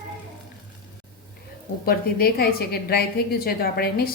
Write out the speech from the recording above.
ઉપરથી દેખાય છે કે ડ્રાય થઈ ગયું છે, તો આપણે એની